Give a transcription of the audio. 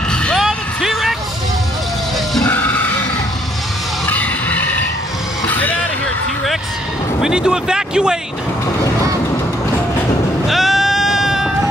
Oh, the T-Rex! Get out of here, T-Rex. We need to evacuate!